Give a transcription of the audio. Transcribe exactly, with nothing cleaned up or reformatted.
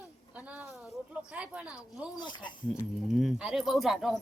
અને રોટલો ખાય પણ ઊનો ઊનો ખાય. હમ. અરે બહુ ઢાઢો.